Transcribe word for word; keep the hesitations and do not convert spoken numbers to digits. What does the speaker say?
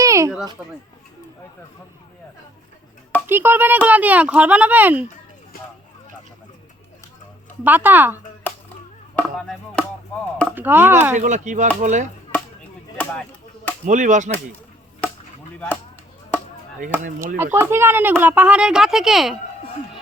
কি করবেন এগুলা দিয়ে? ঘর বানাবেন? বাতা ঘর। কি বাঁশ এগুলা? কি বাঁশ বলে? মলি বাঁশ নাকি? এখানে মলি বাঁশ। আর কই থেকে আনেন এগুলা? পাহাড়ের গা থেকে?